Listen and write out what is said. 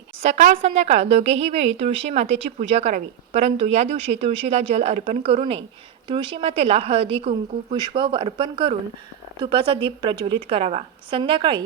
सकाळ संध्याकाळ दोघेही वेळी तुळशी मातेची पूजा करावी, परंतु या दिवशी तुळशीला जल अर्पण करू नये. तुळशी मातेला हळदी, कुंकू, पुष्प अर्पण करून तुपाचा दीप प्रज्वलित करावा. संध्याकाळी.